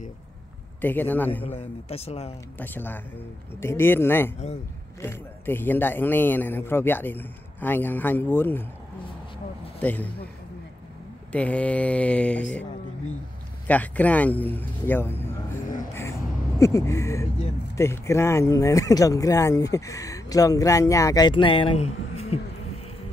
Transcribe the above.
Teh kơ anăn. Tesla. Tesla. Teh điện anai. Teh hiện đại anai, anai, phrâo biă đĭ anai. 2024. Teh anai. Teh kah krañ, yơh. Teh krañ anai, tlŏng krañ. Tlŏng krañ ña kơ anai năng.